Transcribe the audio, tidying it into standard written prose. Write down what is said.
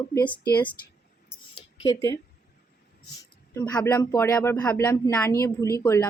বেশ টেস্ট খেতে। ভাবলাম পরে আবার ভাবলাম না নিয়ে ভুলই করলাম।